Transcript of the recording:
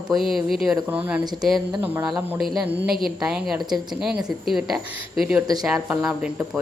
போய் வீடியோ எடுக்கணும்னு நினச்சிட்டே இருந்தேன். ரொம்ப நாளாக முடியல. இன்றைக்கி டைம் கிடச்சிருச்சுங்க. எங்கள் சித்தி வீட்டை வீடியோ எடுத்து ஷேர் பண்ணலாம் அப்படின்ட்டு போய்.